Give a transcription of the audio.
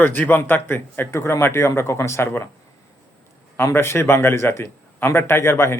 জীবন থাকতে এক টুকরো মাটি আমরা কখনো ছাড়ব না। আমরা সেই বাঙালি জাতি, আমরা টাইগার বাহিনী।